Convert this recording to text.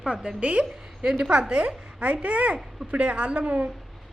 పోద్దండి, ఎండిపోద్ది. అయితే ఇప్పుడు అల్లము.